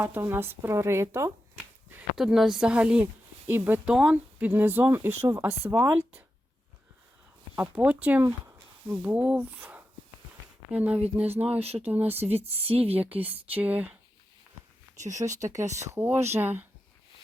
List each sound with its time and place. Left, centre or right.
0.0 s speech: right
2.1 s speech: centre
3.4 s speech: right
3.8 s speech: centre; by 6.1 s right
7.5 s speech: right
15.2 s speech: right
16.0 s speech: right